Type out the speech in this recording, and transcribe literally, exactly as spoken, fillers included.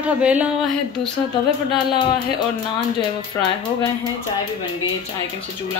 बेला हुआ है, दूसरा तवे पर डाला हुआ है और नान जो है वो फ्राई हो गए हैं। चाय भी बन गई है, चाय के नीचे चूल्हा।